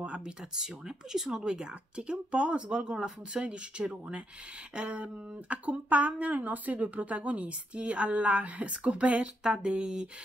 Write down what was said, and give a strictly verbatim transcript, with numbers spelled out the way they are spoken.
Abitazione. Poi ci sono due gatti che un po' svolgono la funzione di Cicerone, ehm, accompagnano i nostri due protagonisti alla scoperta dei,